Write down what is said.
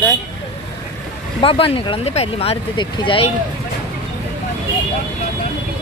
बाबा निकलन दे पहली मार ते देखी जाएगी।